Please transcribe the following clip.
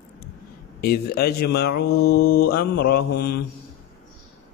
إذ أجمعوا أمرهم.